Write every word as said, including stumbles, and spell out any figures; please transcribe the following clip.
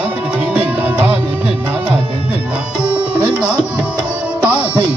Dha dhin dhin na dha dhin dhin na dhin na ta thei.